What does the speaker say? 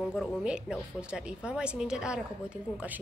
Dogongora uumee na of oolchaa, dhiifama isiniin jedha. Rakabootiin kun qarshii.